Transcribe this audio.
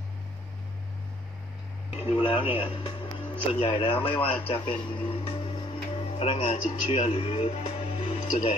ดูแล้วเนี่ย ส่วนใหญ่แล้วไม่ว่าจะเป็น พนักงานสินเชื่อหรือ ส่วนใหญ่